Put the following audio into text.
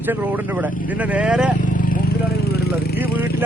റോഡിന്റെ ഇവിടെ ഇതിന്റെ നേരെ മുമ്പിലാണ് ഈ വീടുള്ളത്. ഈ വീട്ടിലെ.